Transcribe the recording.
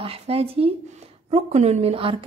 أحفاده ركن من أركان.